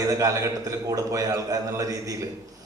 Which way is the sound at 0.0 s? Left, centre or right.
Right.